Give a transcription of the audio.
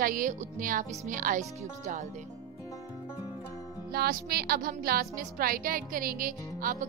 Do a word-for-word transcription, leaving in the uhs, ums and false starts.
चाहिए उतने आप इसमें आइस क्यूब्स डाल दें। लास्ट में अब हम ग्लास में स्प्राइट ऐड करेंगे। आप।